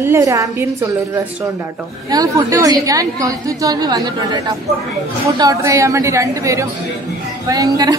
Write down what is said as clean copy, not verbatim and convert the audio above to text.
നല്ലൊരു ആംബിയൻസ് ഉള്ള ഒരു റെസ്റ്റോറന്റ് ആട്ടോ. ഞങ്ങൾ ഫുഡ് കഴിക്കാൻ 12 to 12 വന്നിട്ടുണ്ട് കേട്ടോ. ഫുഡ് ഓർഡർ ചെയ്യാൻ വേണ്ടി രണ്ടുപേരും ഭയങ്കര.